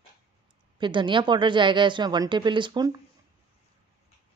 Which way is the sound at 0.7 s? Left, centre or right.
Centre.